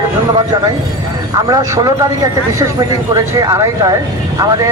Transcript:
ধন্যবাদ জানাই। আমরা 16 তারিখে একটা বিশেষ মিটিং করেছি 2:30টায়। আমাদের।